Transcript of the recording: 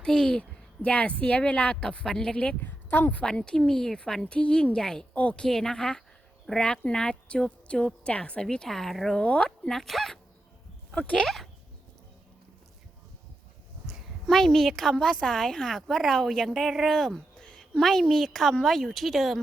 ทีอย่าเสียเวลากับฝันเล็กๆ ต้องฝันที่มีฝันที่ยิ่งใหญ่ โอเคนะคะ รักนะจุ๊บจุ๊บจากสวิธารสนะคะ โอเค ไม่มีคำว่าสายหากว่าเรายังได้เริ่ม ไม่มีคำว่าอยู่ที่เดิม